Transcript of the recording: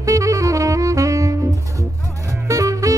(no speech)